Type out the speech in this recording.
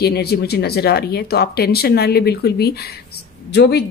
Energy मुझे नजर आ रही है। तो आप टेंशन ना ले बिल्कुल भी, जो भी।